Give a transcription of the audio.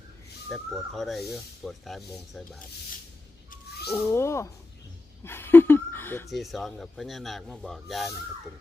แต่ปวดเขาได้อยู่ปวดสายบงสายบาท โอ้ 742กับพญานาคมาบอกยายนั่นก็ต